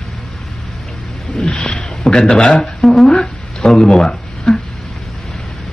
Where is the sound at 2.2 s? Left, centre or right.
Centre.